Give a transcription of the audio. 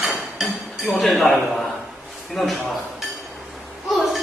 用这么大一碗，你能吃吗？不。